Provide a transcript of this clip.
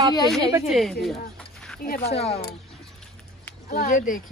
आपके ये बच्चे? अच्छा, तो ये देखिए।